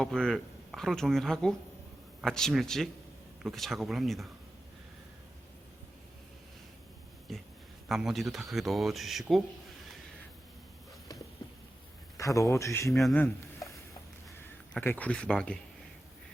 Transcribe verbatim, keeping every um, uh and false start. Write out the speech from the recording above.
작업을 하루 종일 하고 아침 일찍 이렇게 작업을 합니다. 예, 나머지도 다 그렇게 넣어주시고 다 넣어주시면은 아까 구리스 마개.